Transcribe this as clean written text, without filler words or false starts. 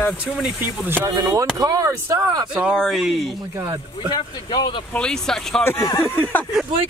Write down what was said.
Have too many people to drive in one car. Stop! Sorry. Oh my God. We have to go. The police are coming. Blake.